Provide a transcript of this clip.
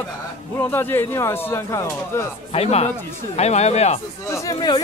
福隆大街一定要来试试看哦。这海马，海马要不要？这些没有。